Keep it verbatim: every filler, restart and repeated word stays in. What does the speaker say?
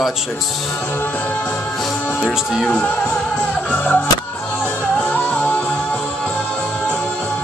Hot chicks. Here's to you.